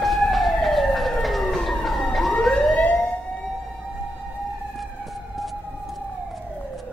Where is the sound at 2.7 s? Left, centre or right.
Left.